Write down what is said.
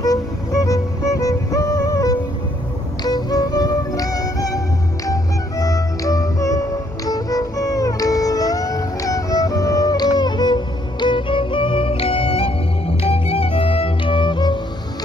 (no speech)